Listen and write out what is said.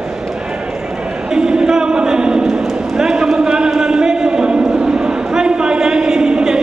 49 คะแนน และกรรมการอนันต์เมฆสวรรค์ ให้ฝ่ายแดง 47